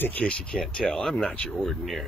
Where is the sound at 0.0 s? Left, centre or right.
Left.